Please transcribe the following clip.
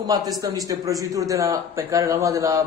Acum testăm niște prăjituri pe care le-am luat de la